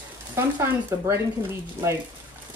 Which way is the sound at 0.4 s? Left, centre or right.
Centre.